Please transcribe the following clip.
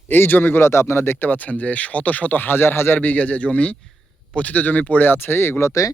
এই জমিগুলোতে আপনারা দেখতে পাচ্ছেন যে শত শত হাজার হাজার বিঘা যে জমি, পতিত জমি পড়ে আছে, এগুলোতে।